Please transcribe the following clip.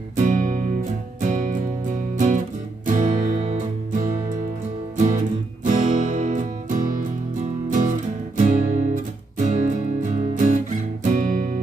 (no speech)